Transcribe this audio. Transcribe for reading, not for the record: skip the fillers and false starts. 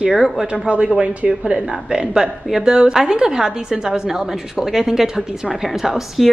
Here, which I'm probably going to put it in that bin, but we have those. I think I've had these since I was in elementary school. Like, I think I took these from my parents' house. Here